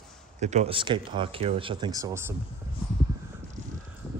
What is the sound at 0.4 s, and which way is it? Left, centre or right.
Speech, right.